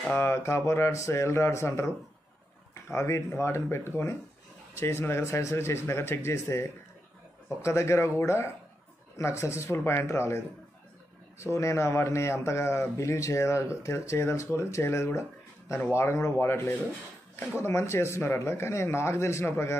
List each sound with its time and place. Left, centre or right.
0.1 s a man's voice: left